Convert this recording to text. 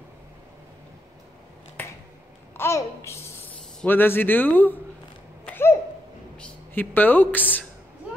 Pokes. What does he do? Pokes. He pokes?